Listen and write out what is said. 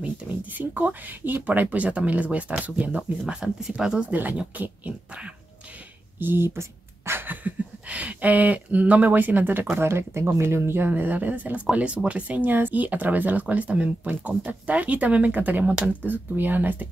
2025 y por ahí pues ya también les voy a estar subiendo mis más anticipados del año que entra. Y pues sí. No me voy sin antes recordarle que tengo mil y un millones de redes en las cuales subo reseñas y a través de las cuales también me pueden contactar. Y también me encantaría un montón que se suscribieran a este